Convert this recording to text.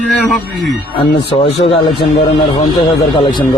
আপনি 600 কালেকশন করেন আর 50,000 কালেকশন।